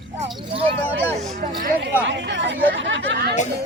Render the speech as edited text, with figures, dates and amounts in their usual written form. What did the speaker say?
கேட்டு வா. அது எதுக்கு? ஒண்ணு.